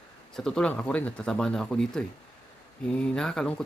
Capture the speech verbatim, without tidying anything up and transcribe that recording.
Sa totoo lang, ako rin, natataba na ako dito eh. Eh, nakakalungkot.